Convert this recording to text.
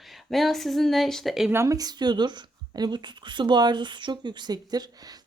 Veya sizinle işte evlenmek istiyordur. Hani bu tutkusu, bu arzusu çok yüksektir.